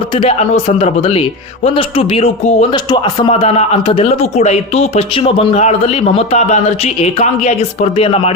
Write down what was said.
ಬರ್ತಿದೆ ಅನ್ನುವ ಸಂದರ್ಭದಲ್ಲಿ ಒಂದಷ್ಟು ಬಿರುಕು, ಒಂದಷ್ಟು ಅಸಮಾಧಾನ ಅಂಥದ್ದೆಲ್ಲವೂ ಕೂಡ ಇತ್ತು. ಪಶ್ಚಿಮ ಬಂಗಾಳದಲ್ಲಿ ಮಮತಾ ಬ್ಯಾನರ್ಜಿ ಏಕಾಂಗಿಯಾಗಿ ಸ್ಪರ್ಧೆಯನ್ನ ಮಾಡಿ.